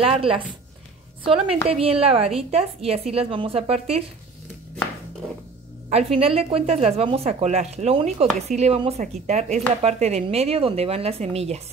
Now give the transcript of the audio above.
Colarlas. Solamente bien lavaditas y así las vamos a partir. Al final de cuentas las vamos a colar. Lo único que sí le vamos a quitar es la parte del medio donde van las semillas.